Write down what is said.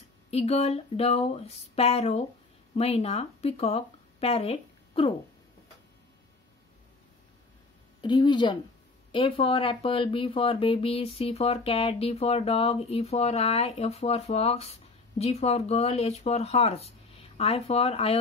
Eagle, dove, sparrow, myna, peacock, parrot, crow. Revision. A for apple, B for baby, C for cat, D for dog, E for eye, F for fox, G for girl, H for horse, I for iron.